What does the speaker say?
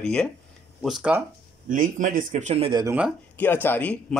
है, उसका लिंक मैं डिस्क्रिप्शन में दे दूंगा कि अचारी।